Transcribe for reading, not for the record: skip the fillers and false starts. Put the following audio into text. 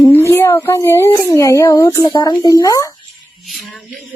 இங்கேயே உட்காந்து எழுதுறீங்க. ஐயா, வீட்டுல கரண்ட் இல்ல.